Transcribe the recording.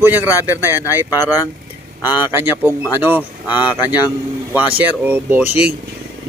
Po yung rubber na yan ay parang kanya pong kanyang washer o bushing.